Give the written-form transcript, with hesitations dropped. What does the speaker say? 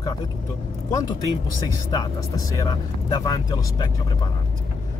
E tutto, quanto tempo sei stata stasera davanti allo specchio a prepararti?